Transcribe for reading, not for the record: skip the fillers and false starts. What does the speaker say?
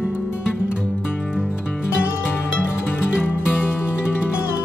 (no speech)